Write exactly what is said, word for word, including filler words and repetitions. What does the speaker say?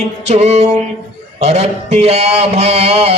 इच्छुम रक्तिया.